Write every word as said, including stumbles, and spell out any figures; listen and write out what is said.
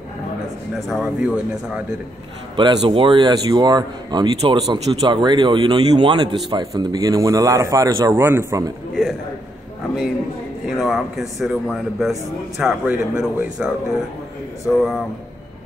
And that's, and that's how I view it, and that's how I did it. But as a warrior as you are, um, you told us on True Talk Radio, you know, you wanted this fight from the beginning when a lot of fighters are running from it. Yeah. I mean, you know, I'm considered one of the best top-rated middleweights out there. So, um,